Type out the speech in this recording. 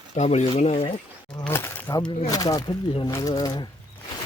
ધાબળીઓ બનાવે. ધાબળી બધી ચા થઈ ગઈ છે ને હવે.